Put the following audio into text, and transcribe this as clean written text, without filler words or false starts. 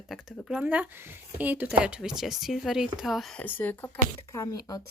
Tak to wygląda. I tutaj oczywiście Silverito z kokardkami od